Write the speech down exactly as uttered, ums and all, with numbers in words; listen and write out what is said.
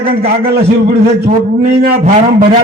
કાગળ લખેલું પડ્યું છે, ચૂંટણીના ફાર્મ ભર્યા.